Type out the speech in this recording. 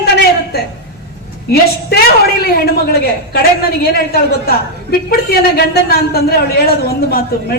ಅಂತಾನೆ ಇರುತ್ತೆ. ಎಷ್ಟೇ ಹೊಡಿಲಿ ಹೆಣ್ಮಗಳಿಗೆ, ಕಡೆಗೆ ನನಗೆ ಏನ್ ಹೇಳ್ತಾಳೆ ಗೊತ್ತಾ? ಬಿಟ್ಬಿಡ್ತೀಯನ ಗಂಡನ್ನ ಅಂತಂದ್ರೆ ಅವಳು ಹೇಳೋದು ಒಂದು ಮಾತು.